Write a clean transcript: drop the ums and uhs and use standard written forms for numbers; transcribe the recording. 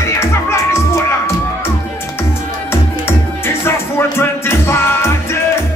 It's a 420 party.